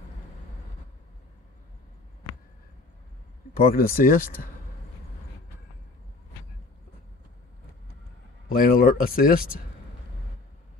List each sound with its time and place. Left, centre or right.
3.6 s speech: left
8.5 s speech: left